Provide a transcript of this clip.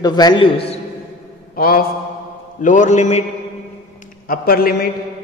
The values of lower limit, upper limit.